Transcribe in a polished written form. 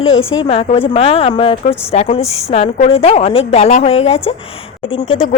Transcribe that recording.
এসেই মাকে বলছে, মা আমাকে এখন স্নান করে দাও, অনেক বেলা হয়ে গেছে। এদিনকে তো।